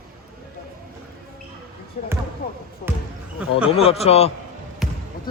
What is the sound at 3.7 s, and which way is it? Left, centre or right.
Speech, centre.